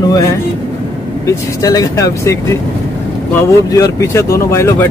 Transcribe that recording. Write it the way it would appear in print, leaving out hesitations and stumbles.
हुए हैं, पीछे चले गए अभिषेक जी, महबूब जी, और पीछे दोनों भाई लोग बैठे।